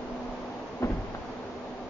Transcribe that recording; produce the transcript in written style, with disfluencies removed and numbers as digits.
(no speech)